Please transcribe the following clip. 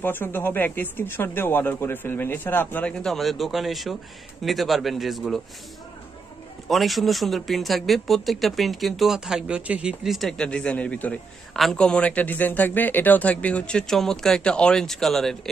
পছন্দ হবে একটা স্ক্রিনশট দিয়ে অর্ডার করে ফেলবেন। এছাড়া আপনারা কিন্তু আমাদের দোকানে এসেও নিতে পারবেন ড্রেসগুলো। অনেক সুন্দর সুন্দর প্রিন্ট থাকবে, প্রত্যেকটা প্রিন্ট কিন্তু থাকবে হচ্ছে হিটলিস্ট একটা ডিজাইনের ভিতরে, আনকমন একটা ডিজাইন থাকবে। এটাও থাকবে হচ্ছে চমৎকার একটা অরেঞ্জ কালারের।